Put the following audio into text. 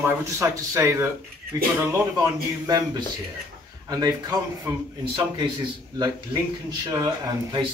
I would just like to say that we've got a lot of our new members here, and they've come from, in some cases, like Lincolnshire and places.